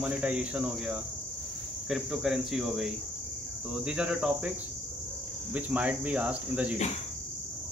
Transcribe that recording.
Monetisation हो गया, crypto currency हो गई। तो these are the topics which might be asked in the GD.